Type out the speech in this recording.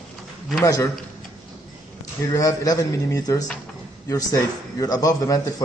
You measure. Here you have 11 millimeters. You're safe. You're above the mental.